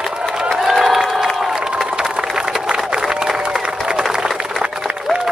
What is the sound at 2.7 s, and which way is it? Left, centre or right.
Crowd, right.